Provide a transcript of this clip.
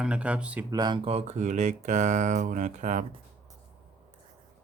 นะครับ10ล่างก็คือเลข9นะครับ